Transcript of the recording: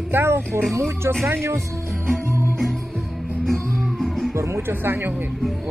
Por muchos años, por muchos años.